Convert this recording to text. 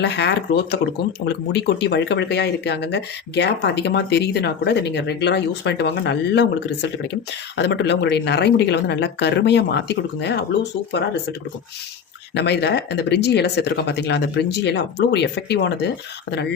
Hair க்ரோத்தை கொடுக்கும். உங்களுக்கு முடி கொட்டி வழுக்க வழுக்கையாக இருக்குது, அங்கங்கே கேப் அதிகமாக தெரியுதுன்னா கூட இதை நீங்கள் ரெகுலராக யூஸ் பண்ணிட்டு வாங்க, நல்லா உங்களுக்கு ரிசல்ட் கிடைக்கும். அது மட்டும் இல்லை, உங்களுடைய நரைமுடிகளை வந்து நல்லா கருமையாக மாற்றி கொடுக்குங்க. அவ்வளோ சூப்பராக ரிசல்ட் கொடுக்கும். நம்ம இதில் அந்த பிரிஞ்சி இலை சேர்த்துருக்கோம் பார்த்தீங்களா? அந்த பிரிஞ்சி இலை அவ்வளோ ஒரு எஃபெக்டிவானது. அது நல்லா.